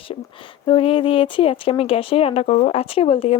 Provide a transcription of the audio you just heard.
ধরিয়ে দিয়েছি। আজকে আমি গ্যাসেই রান্না করবো। আজকে বলতে গিয়ে।